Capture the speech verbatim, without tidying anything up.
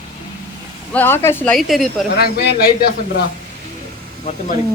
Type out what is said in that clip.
Akash, light எரியுது பாரு. நாங்க போய் லைட் ஆஃப் பண்றோம். மொத்தம்.